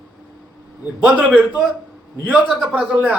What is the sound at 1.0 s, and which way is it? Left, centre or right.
Speech, centre.